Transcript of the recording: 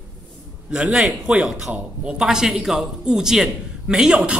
人类会有头，我发现一个物件没有头。